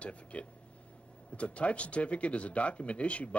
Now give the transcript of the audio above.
Certificate. It's a type certificate is a document issued by